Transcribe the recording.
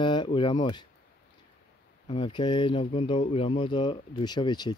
Uremar. Em evkeyê nav gunda Uremar da doşavê çêkin.